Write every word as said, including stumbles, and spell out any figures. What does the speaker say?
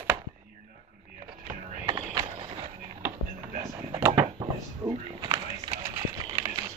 You're not gonna be able to generate any type of revenue, and the best way to do that is through a nice, elegant business.